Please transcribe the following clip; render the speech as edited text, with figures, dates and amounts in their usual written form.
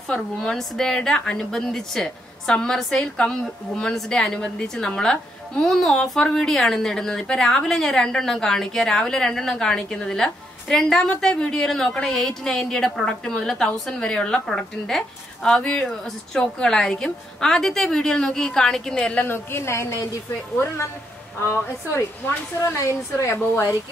Offer women's ഡേയുടെ അനുബന്ധിച്ച് summer sale cum women's day അനുബന്ധിച്ച് നമ്മൾ 3 ഓഫർ വീഡിയോ ആണ് ഇന്ന് ഇടുന്നത്. ഇപ്പൊ രാവിലെ ഞാൻ രണ്ടെണ്ണം കാണിക്കുക. രാവിലെ രണ്ടെണ്ണം കാണിക്കുന്നതിൽ രണ്ടാമത്തെ വീഡിയോയിൽ നോക്കണ 890യുടെ പ്രൊഡക്റ്റ് മുതൽ 1000 വരെയുള്ള പ്രൊഡക്റ്റിന്റെ സ്റ്റോക്കുകളായിരിക്കും. ആദ്യത്തെ വീഡിയോയിൽ നോക്കി ഈ കാണിക്കുന്ന എല്ലാം നോക്കി 995 ഒരെണ്ണം, സോറി, 1090 എബവ് ആയിരിക്കും.